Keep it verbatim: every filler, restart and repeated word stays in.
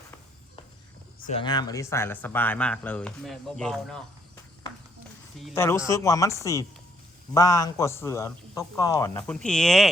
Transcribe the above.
เสืองามอลิใส่และสบายมากเลย แม่เบาๆเนาะ แต่รู้สึกว่ามันสี บางกว่าเสือตัวก่อนนะคุณพี่